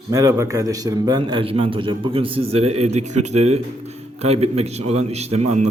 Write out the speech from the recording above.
Merhaba kardeşlerim, ben Ercüment Hoca. Bugün sizlere evdeki kötüleri kaybetmek için olan işlemi anlatacağım.